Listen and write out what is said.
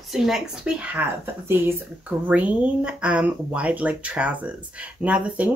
So next we have these green wide leg trousers. Now the thing